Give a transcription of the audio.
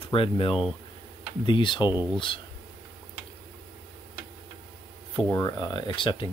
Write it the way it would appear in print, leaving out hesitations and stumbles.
Threadmill these holes for accepting